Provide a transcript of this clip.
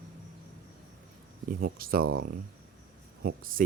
มี 62 64